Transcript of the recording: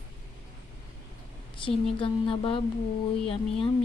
Sinigang na baboy, yummy yummy.